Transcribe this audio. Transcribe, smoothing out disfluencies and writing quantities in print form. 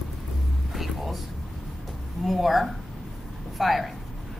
Equals more firing.